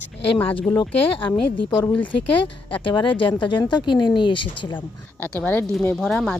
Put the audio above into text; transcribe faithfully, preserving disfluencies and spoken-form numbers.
এই মাছগুলোকে আমি দীপর বিল থেকে একেবারে জ্যান্ত জ্যান্ত কিনে নিয়ে এসেছিলাম। একেবারে ডিমে ভরা মাছ।